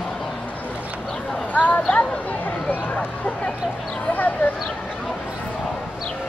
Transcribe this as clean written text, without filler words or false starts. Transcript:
That would be a pretty big one. You have the.